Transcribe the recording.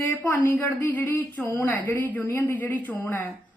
تے بھوانی گڑھ دی جیہڑی چون ہے، جیہڑی یونین دی جیہڑی چون ہے۔